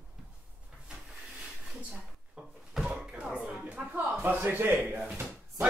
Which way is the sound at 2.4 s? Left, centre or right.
Centre.